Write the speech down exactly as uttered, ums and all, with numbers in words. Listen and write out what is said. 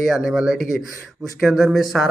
आने वाला है, ठीक है। उसके अंदर मैं सारा।